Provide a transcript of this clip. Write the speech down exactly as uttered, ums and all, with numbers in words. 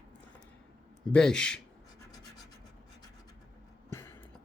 Beş.